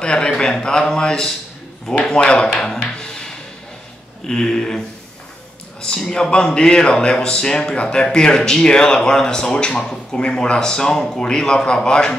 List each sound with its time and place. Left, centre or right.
0.0 s a man's voice: centre
3.0 s a sound: centre
4.3 s a man's voice: centre